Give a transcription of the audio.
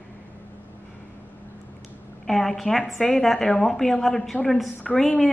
And I can't say that there won't be a lot of children screaming.